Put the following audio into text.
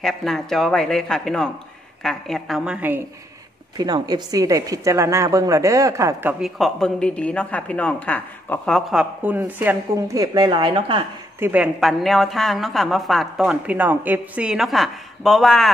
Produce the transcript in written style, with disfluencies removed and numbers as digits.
คปหน้าจอไว้เลยค่ะพี่น้องค่ะ แอดเอามาให้ พี่น้อง FC ได้พิจารณาเบิ่งแล้วเด้อค่ะ กับวิเคราะห์เบิ่งดีๆเนาะค่ะพี่น้องค่ะ ก็ขอขอบคุณเซียนกรุงเทพหลายๆเนาะค่ะ ที่แบ่งปันแนวทางเนาะค่ะ มาฝากต้อนพี่น้อง FC เนาะค่ะ บ่ว่า